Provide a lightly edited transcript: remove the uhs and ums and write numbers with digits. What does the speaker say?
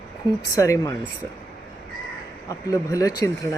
खूप सारे माणसं आपलं भलं चिंतणार.